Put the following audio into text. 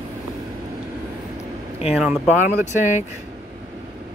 And on the bottom of the tank,